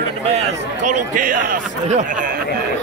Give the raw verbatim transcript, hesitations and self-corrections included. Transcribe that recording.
Total chaos.